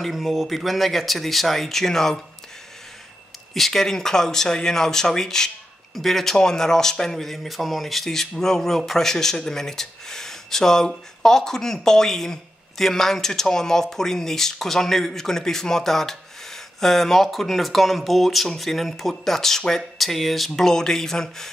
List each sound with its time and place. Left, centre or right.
0.0 s speech: centre
3.5 s speech: centre